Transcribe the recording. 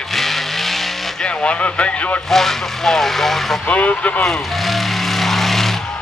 Again, one of the things you look for is the flow, going from move to move.